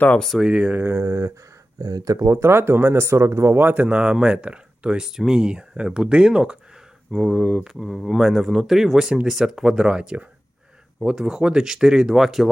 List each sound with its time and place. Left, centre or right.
0.4 s speech: right
0.9 s speech: right
2.1 s speech: right
3.6 s a man's voice: right
3.8 s speech: centre
7.7 s speech: centre